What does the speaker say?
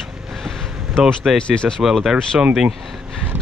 Those stages as well. There is something.